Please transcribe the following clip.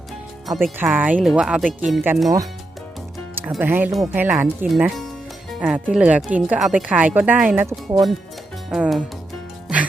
เอาไปขายหรือว่าเอาไปกินกันเนาะ เอาไปให้ลูกให้หลานกินนะ ที่เหลือกินก็เอาไปขายก็ได้นะทุกคน เออ